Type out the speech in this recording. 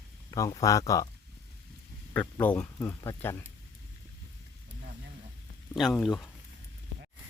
ท้องฟ้าก็ ปลดโปร่งพระจันทร์ ยังอยู่